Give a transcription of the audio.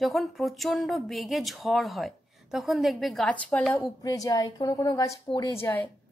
যখন প্রচণ্ড বেগে ঝড় হয় তখন দেখবে গাছপালা উপড়ে যায়, কোনো কোনো গাছ পড়ে যায়।